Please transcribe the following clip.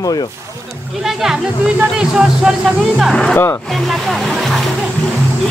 हो यो? किनकि हामीले दुईचोटि सोधिसक्यौँ नि त। टाइम लाग्छ।